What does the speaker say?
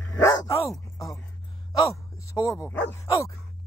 Oh, oh, oh, it's horrible. Oh.